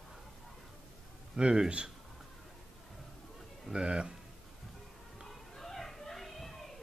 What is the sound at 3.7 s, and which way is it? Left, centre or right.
Speech, right.